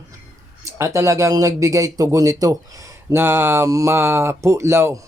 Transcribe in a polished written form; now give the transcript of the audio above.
At talagang nagbigay tugon nito na mapulaw.